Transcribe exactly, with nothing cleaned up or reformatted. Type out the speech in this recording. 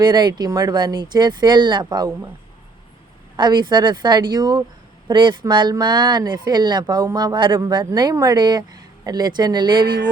Variety મળવાની છે સેલના ભાવમાં. આવી સરસ સાડીઓ ફ્રેશ માલમાં અને સેલના ભાવમાં વારંવાર નહીં મળે, એટલે જેને લેવી.